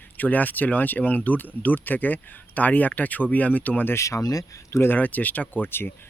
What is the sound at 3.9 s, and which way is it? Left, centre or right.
Speech, left.